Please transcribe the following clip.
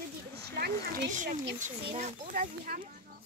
Die Schlangen haben entweder Giftzähne oder sie haben.